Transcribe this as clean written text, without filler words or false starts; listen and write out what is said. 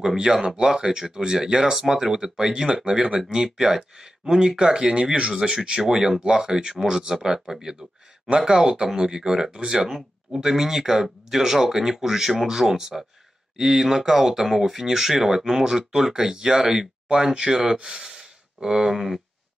Яна Блаховича, друзья, я рассматриваю этот поединок, наверное, дней 5. Ну, никак я не вижу, за счет чего Ян Блахович может забрать победу. Нокаутом многие говорят. Друзья, ну, у Доминика держалка не хуже, чем у Джонса. И нокаутом его финишировать, ну, может только ярый панчер.